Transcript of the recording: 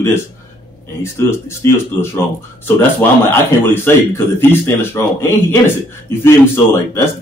This. And he still stood strong. So that's why I'm like, I can't really say, because if he's standing strong and he innocent, you feel me? So like, that's